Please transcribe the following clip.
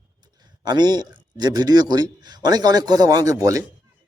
আমি যে ভিডিও করি, অনেকে অনেক কথা আমাকে বলে।